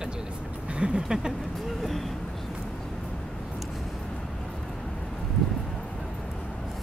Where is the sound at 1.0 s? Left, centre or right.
Centre.